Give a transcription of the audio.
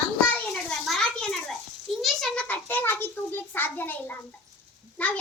ಬಂಗಾಳಿಯ ನಡುವೆ, ಮರಾಠಿಯ ನಡುವೆ ಇಂಗ್ಲಿಷ್ ಅನ್ನ ತಟ್ಟೆಯಲ್ಲಿ ಹಾಕಿ ತೂಗ್ಲಿಕ್ಕೆ ಸಾಧ್ಯನೇ ಇಲ್ಲ ಅಂತ. ನಾವು.